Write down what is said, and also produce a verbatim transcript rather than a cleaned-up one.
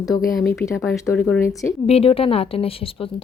উদ্যোগে আমি পিঠা পায়েস তৈরি করে নিচ্ছি। ভিডিওটা না টেনে শেষ পর্যন্ত।